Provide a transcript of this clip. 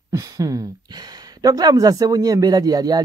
Dr. Hamza Ssebunya embeera gye yali.